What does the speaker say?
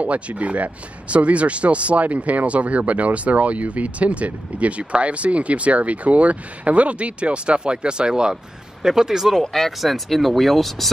Let you do that. So these are still sliding panels over here, but notice they're all UV tinted. It gives you privacy and keeps the RV cooler. And little detail stuff like this I love. They put these little accents in the wheels.